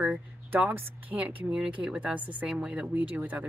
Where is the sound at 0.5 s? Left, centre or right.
Right.